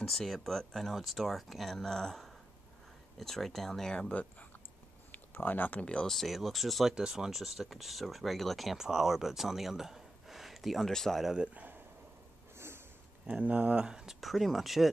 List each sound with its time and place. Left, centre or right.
0.0 s speech: centre
4.1 s speech: left
5.1 s speech: left
6.0 s speech: centre
11.3 s speech: right
12.5 s a sound: right
13.3 s speech: right
13.8 s speech: centre
14.2 s speech: centre